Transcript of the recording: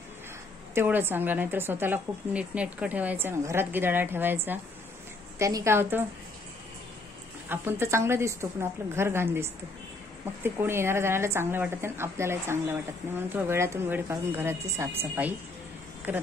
तेवढं चांगलं. नाहीतर स्वतःला खूप नीटनेटकं ठेवायचं आणि घरात गिधाडा ठेवायचा, त्यांनी काय होतं, आपण तर चांगलं दिसतो पण आपलं घर घाण दिसतं. मग ते कोणी येणाऱ्या जाणाऱ्याला चांगलं वाटत नाही, आपल्यालाही चांगलं वाटत नाही. म्हणून तो वेळातून वेळ काढून घराची साफसफाई करत.